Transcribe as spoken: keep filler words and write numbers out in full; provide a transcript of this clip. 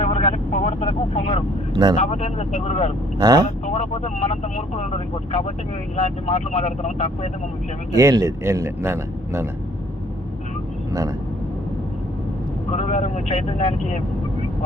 ఎవరు కానీ పొగడతలకు పొంగరు. నాన్న. కాబట్టి ఏం చెప్తారు గురుగారు, ఆ? పొగడపోతే మనంత మూర్ఖులు ఉండరు ఇంకోటి. కాబట్టి మేము ఇలాంటి మాటలు మాట్లాడుతున్నాం, తక్కువ అయితే మమ్మల్ని క్షమించండి. ఏం లేదు, ఏం లేదు నాన్న, నాన్న, నాన్న. గురుగారు మీ చైతన్యానికి.